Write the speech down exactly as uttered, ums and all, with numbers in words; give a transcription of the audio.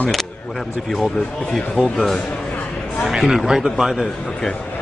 Is it? What happens if you hold it? If you hold the, can you hold it by the? Okay.